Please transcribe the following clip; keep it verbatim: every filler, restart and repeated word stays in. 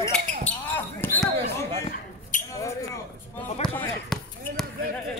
Απ' έξω, απ' έξω.